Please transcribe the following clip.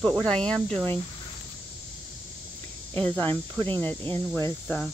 But what I am doing is I'm putting it in with